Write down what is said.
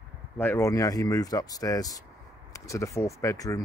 Later on, you know, he moved upstairs to the fourth bedroom.